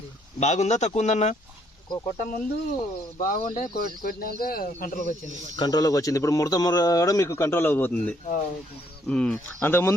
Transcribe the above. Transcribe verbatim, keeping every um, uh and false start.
బాగుందా, తక్కువ ఉందన్న? కొ- కొట్ట ముందు బాగుండే, కొ- కొట్టినాక కంట్రోల్కి వచ్చింది. కంట్రోల్లోకి వచ్చింది. ఇప్పుడు ముడత ముడత కూడా మీకు కంట్రోల్ అయిపోతుంది. ఆ, ఓకే. ఉమ్. అంతకుముందు.